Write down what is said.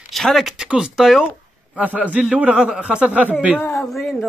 Cḥal ak tekk uẓeṭṭa-yu? Zi llewel xas ad ɣa tebbid. Iwa, zi.